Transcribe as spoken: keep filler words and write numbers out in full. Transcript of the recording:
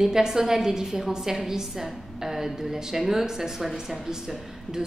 Les personnels des différents services de l'H M E, que ce soit les services de